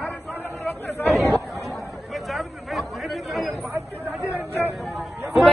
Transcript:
मैं।